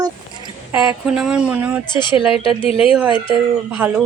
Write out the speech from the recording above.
এখন আমার মনে হচ্ছে সেলাইটা দিলেই হয়তো ভালো।